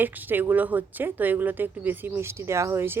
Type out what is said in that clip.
Next এগুলো হচ্ছে, তো এগুলোতে একটু বেশি মিষ্টি দেওয়া হয়েছে।